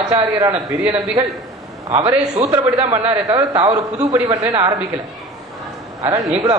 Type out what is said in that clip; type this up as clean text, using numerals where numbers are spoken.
ஆச்சாரியரான பெரிய நம்பிகள் அவரே சூத்திரப்படி தான் பண்ணாரே தவிர ஒரு புதுப்படி பண்றேன்னு ஆரம்பிக்கல. அதனால நீங்களும்.